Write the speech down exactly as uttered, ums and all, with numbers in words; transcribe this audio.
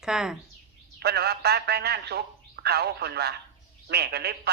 ค่ะ เพิ่นว่าไปไปงานศพเขาเพิ่นว่า แม่ก็เลยไป